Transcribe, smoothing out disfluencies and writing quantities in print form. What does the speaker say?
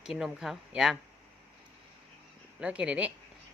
กินนมเขายัง เลิกกินเดี๋ยวนี้